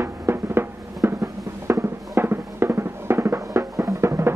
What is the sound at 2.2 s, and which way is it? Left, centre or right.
Music, right.